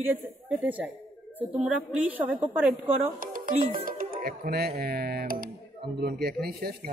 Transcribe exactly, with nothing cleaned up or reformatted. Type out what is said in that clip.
ফিরে পেতে চাই। তো তোমরা প্লিজ সবাই কোপারেট করো, প্লিজ। এক্ষণে আন্দোলন কি এখানেই শেষ না?